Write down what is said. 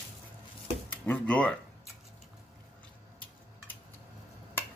It's good.